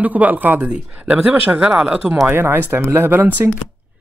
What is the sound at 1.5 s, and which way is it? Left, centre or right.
Speech, centre.